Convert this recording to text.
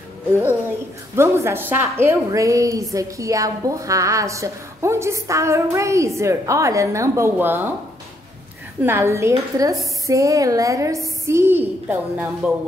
Oi. Vamos achar eraser, que é a borracha. Onde está a eraser? Olha, number one, na letra C, letter C. Então, number